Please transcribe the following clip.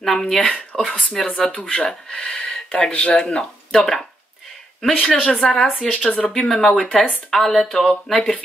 na mnie o rozmiar za duże. Także no, dobra. Myślę, że zaraz jeszcze zrobimy mały test, ale to najpierw.